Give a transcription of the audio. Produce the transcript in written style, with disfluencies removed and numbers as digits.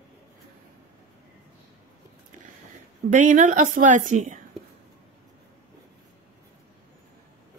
بين الأصوات.